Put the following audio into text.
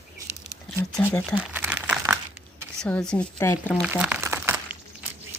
तर जाऊ दे आता, सहज निघता तर मग काय.